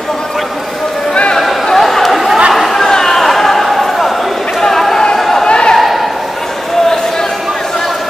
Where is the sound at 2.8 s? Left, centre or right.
Centre.